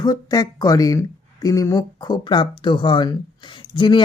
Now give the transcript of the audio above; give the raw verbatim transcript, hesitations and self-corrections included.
দেহত্যাগ করেন তিনি মোক্ষ প্রাপ্ত হন। যিনি।